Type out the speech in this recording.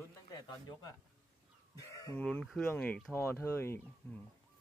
ลุ้นตั้งแต่ตอนยกอ่ะ มึงลุ้นเครื่องอีกท่อเธออีก